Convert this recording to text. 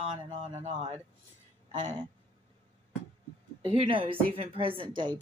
On and on and on. Who knows, even present day